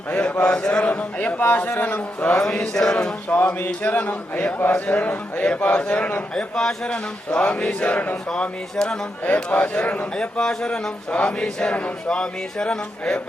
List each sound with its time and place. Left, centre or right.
0.1 s a man's voice: left
2.4 s speech: centre
3.3 s a man's voice: left
3.8 s a man's voice: left
8.3 s speech: centre
9.2 s a man's voice: left
10.2 s speech: centre